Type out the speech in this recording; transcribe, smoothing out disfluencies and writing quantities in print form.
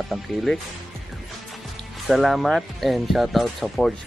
Tangkilik. Salamat and shoutout sa Forge.